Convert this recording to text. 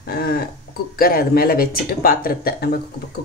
குக்கரை அது மேலே வச்சுட்டு பாத்திரத்தை நம்ம.